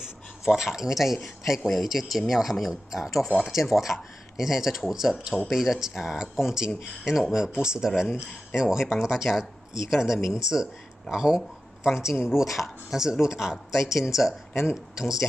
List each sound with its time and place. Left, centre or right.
0.0 s speech: centre
7.9 s speech: centre
14.5 s a man's voice: left
15.0 s speech: centre